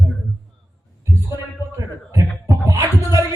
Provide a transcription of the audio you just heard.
తీసుకొని వెళ్ళిపోతాడు. రెప్పపాటున.